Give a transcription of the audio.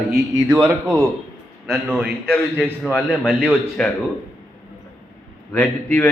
ఇది వరకు నన్ను ఇంటర్వ్యూ చేసిన వాళ్ళే మళ్ళీ వచ్చారు. Red TV.